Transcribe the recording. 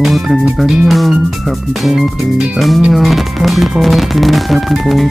Birthday Daniel, happy birthday Daniel, happy birthday, happy birthday.